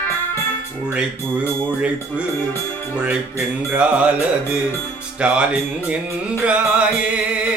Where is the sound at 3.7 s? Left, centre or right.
Centre.